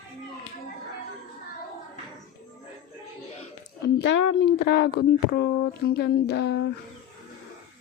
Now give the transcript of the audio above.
Ang daming dragon fruit. Ang ganda.